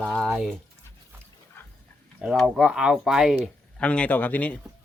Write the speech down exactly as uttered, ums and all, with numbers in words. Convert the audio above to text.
ลาย เราก็เอาไป ทำยังไงต่อครับทีนี้?